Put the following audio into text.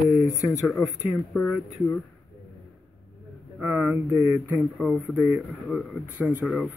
The sensor of temperature and the temp of the sensor of.